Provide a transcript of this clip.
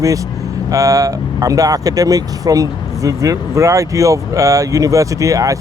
আমরা academics from variety of university.